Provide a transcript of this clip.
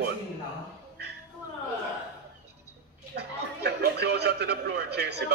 Go closer to the floor, Tracy.